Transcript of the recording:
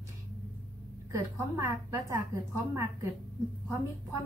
เกิดความมักนะจ้า เกิดความมัก เกิดความมีความ